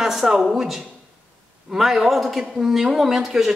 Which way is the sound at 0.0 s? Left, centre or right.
Centre.